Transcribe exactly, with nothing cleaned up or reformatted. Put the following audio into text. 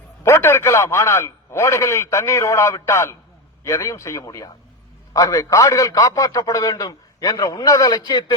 போட்டிருக்கலாம். ஆனால் ஓடைகளில் தண்ணீர் ஓடாவிட்டால் எதையும் செய்ய முடியாது. ஆகவே காடுகள் காப்பாற்றப்பட வேண்டும் என்ற உன்னத லட்சியத்தில்.